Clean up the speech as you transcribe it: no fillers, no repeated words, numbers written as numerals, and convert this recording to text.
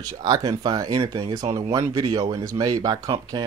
I couldn't find anything. It's only one video and it's made by CompCam.